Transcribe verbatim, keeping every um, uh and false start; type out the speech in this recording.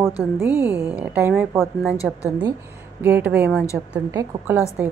అవుతుంది, టైం అయిపోతుందని చెప్తుంది. గేట్ వేయమని చెప్తుంటే కుక్కలు వస్తాయి.